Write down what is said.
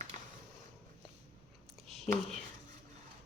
He.